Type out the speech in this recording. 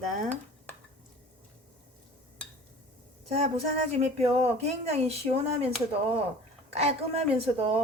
자, 부산아지매표 굉장히 시원하면서도 깔끔하면서도.